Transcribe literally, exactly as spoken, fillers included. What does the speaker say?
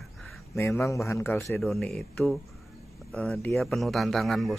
Memang bahan kalsedoni itu eh, dia penuh tantangan bos.